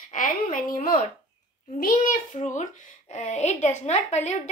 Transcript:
and many more. Being a fruit, it does not pollute.